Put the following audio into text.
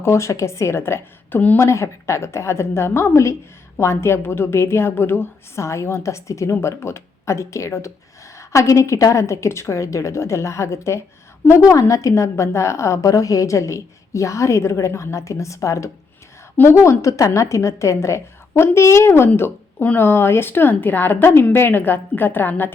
ಕೋಶಕ್ಕೆ ಸೇರಿದ್ರೆ ತುಂಬಾ ಎಫೆಕ್ಟ್ ಆಗುತ್ತೆ. ಅದರಿಂದ ಮಾಮೂಲಿ ವಾಂತಿ ಆಗ್ಬೋದು, ಭೇದಿ ಆಗ್ಬೋದು, ಸಾಯುವಂಥ ಸ್ಥಿತಿನೂ ಬರ್ಬೋದು. ಅದಕ್ಕೆ ಹೇಳೋದು. ಹಾಗೆಯೇ ಕಿಟಾರ್ ಅಂತ ಕಿರ್ಚ್ಕೊ ಎದ್ದೇಳೋದು ಅದೆಲ್ಲ ಆಗುತ್ತೆ. ಮಗು ಅನ್ನ ತಿನ್ನೋಕೆ ಬರೋ ಏಜಲ್ಲಿ ಯಾರ ಎದುರುಗಡೆನೂ ಅನ್ನ ತಿನ್ನಿಸ್ಬಾರ್ದು. ಮಗು ಒಂದು ತುತ್ತು ಅನ್ನ ತಿನ್ನುತ್ತೆ ಅಂದರೆ ಒಂದೇ ಒಂದು ಎಷ್ಟು ಅಂತೀರ, ಅರ್ಧ ನಿಂಬೆಹಣ್ಣು ಗಾತ್ರ ಅನ್ನ.